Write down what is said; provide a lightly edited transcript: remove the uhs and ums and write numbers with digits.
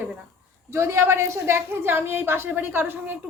না। যদি আবার এসে দেখে যে আমি এই পাশের বাড়ি কারোর সঙ্গে একটু।